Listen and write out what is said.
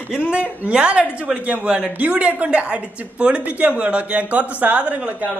ഇന്ന് ഞാൻ അടിച്ചു പൊളിക്കാൻ പോവാണ്, ഡ്യൂഡിയെ കൊണ്ട് അടിച്ച് പൊളിപ്പിക്കാൻ പോവാണ്. ഓക്കെ, ഞാൻ കുറച്ച് സാധനങ്ങളൊക്കെയാണ്.